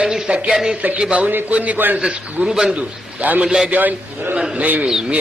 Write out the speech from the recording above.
सख्यानी सखी भाऊनी कोणी कोणाचं गुरुबंधू काय म्हटलंय देवानी? नाही, मी.